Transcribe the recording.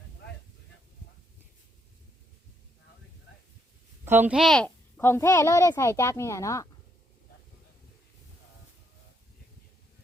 ของแท้ของแท้เลยได้ใส่จักนี่น่ะเนาะ